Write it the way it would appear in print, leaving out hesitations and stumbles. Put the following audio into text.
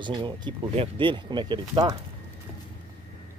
Aqui por dentro dele, como é que ele tá.